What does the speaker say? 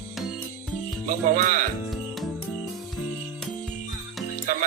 มึงบอกว่า ทำไม